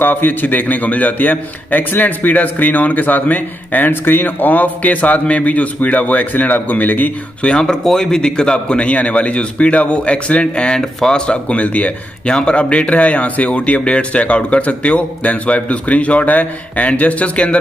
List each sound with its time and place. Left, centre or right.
0.0 s a man's voice: left
7.5 s a man's voice: centre; by 10.8 s left
10.8 s speech: centre
11.2 s a man's voice: left
12.3 s speech: left